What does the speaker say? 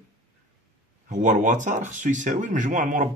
هو الوتر خصو يساوي المجموع المربع.